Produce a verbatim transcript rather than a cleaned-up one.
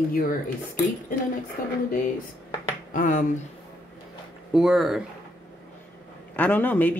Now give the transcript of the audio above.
Your escape in the next couple of days. Um, or I don't know, maybe.